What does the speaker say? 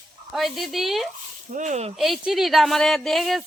ওই দিদি, এই চিনিটা আমারে দিয়ে গেছে।